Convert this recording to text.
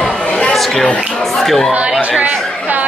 Skill. Skill art, that is.